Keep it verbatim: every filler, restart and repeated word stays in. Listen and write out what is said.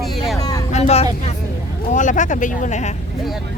มันบ่ อ๋อแล้วพากันไปอยู่ไหนคะ